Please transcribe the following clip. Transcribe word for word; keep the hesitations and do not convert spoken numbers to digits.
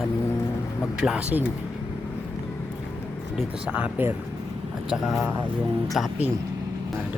Kaming mag-flashing dito sa upper at saka yung topping.